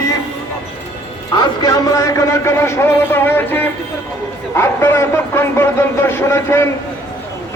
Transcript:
আজকে আমরা এখানে কেন সমবেত হয়েছি, আপনারা এতক্ষণ পর্যন্ত শুনেছেন।